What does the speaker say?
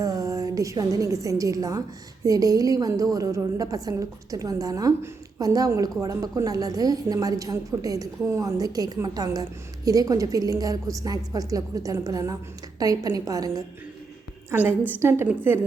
Dish வந்து நீங்கள் செஞ்சிடலாம். இது டெய்லி வந்து ஒரு ஒரு உருண்டை பசங்களுக்கு கொடுத்துட்டு வந்தானா வந்து அவங்களுக்கு உடம்புக்கும் நல்லது. இந்த மாதிரி ஜங்க் ஃபுட் எதுக்கும் வந்து கேட்க மாட்டாங்க. இதே கொஞ்சம் ஃபில்லிங்காக இருக்கும் ஸ்நாக்ஸ் பாக்ஸில் கொடுத்து அனுப்புனேன்னா. ட்ரை பண்ணி பாருங்கள். அந்த இன்ஸ்டன்ட் மிக்ஸி.